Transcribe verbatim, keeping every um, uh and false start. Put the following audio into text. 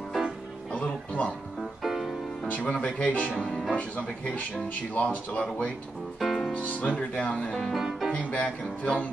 A little plump. And she went on vacation, and while she was on vacation, she lost a lot of weight, slendered down, and came back and filmed.